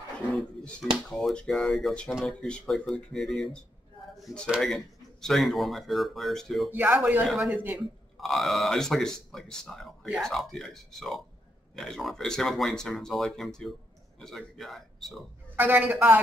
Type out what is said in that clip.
Jimmy Vesey, college guy. Galchenyuk used to play for the Canadiens. And Seguin. Seguin's one of my favorite players too. Yeah, what do you like about his game? I just like his style, I guess, off the ice. So, yeah, he's one of my favorites. Same with Wayne Simmonds. I like him too. He's like a guy. So, Are there any